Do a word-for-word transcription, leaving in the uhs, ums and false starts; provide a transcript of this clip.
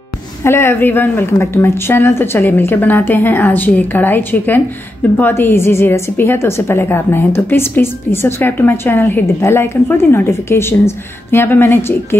Hello everyone, welcome back to my channel. तो चलिए मिलकर बनाते हैं आज ये कढ़ाई चिकन, जो बहुत ही इजी सी रेसिपी है। तो उससे पहले अगर आप नए हैं तो please please please subscribe to my channel, hit the bell icon for the notifications. तो यहाँ पे मैंने।